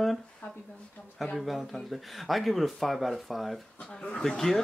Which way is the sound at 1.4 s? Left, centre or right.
Centre.